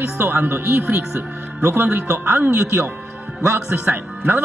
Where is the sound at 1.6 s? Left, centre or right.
Right.